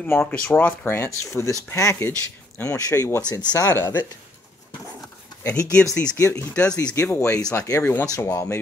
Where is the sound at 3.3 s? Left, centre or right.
Left.